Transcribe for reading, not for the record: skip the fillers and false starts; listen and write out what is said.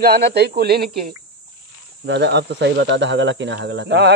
जानत है कुलिन के। दादा, अब तो सही बता दा, हगला कि ना हगला? ना।